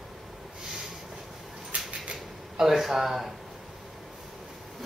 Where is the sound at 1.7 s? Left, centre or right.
Right.